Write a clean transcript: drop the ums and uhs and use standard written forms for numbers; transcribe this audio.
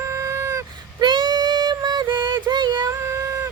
ప్రేమదే జయం.